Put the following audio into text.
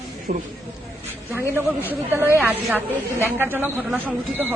জাহাঙ্গীরনগর বিশ্ববিদ্যালয়ে আজ রাতে একটি ন্যাক্কারজনক ঘটনা সংঘটিত।